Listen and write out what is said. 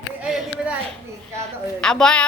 เอ้ยนี่ไม่ได้นี่การต้องเออ เอาบอย.